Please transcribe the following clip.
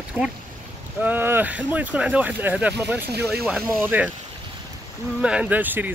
تكون. المهم تكون عندها واحد الأهداف، ما بغيناش نديروا اي واحد المواضيع ما عندهاش شي.